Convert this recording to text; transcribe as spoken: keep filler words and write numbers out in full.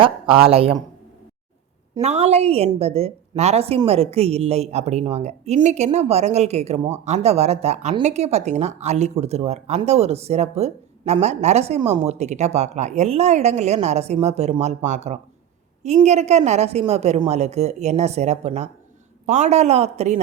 ஆலயம். நாளை என்பது நரசிம்மருக்கு இல்லை அப்படின்வாங்க. இன்றைக்கி என்ன வரங்கள் கேட்குறோமோ அந்த வரத்தை அன்னைக்கே பார்த்திங்கன்னா அள்ளி கொடுத்துருவார். அந்த ஒரு சிறப்பு நம்ம நரசிம்ம மூர்த்திக்கிட்ட பார்க்கலாம். எல்லா இடங்களையும் நரசிம்ம பெருமாள் பார்க்குறோம். இங்கே இருக்க நரசிம்ம பெருமாளுக்கு என்ன சிறப்புனா, பாடலாத்திரி.